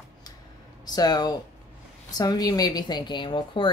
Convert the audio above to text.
So some of you may be thinking, well, Corey,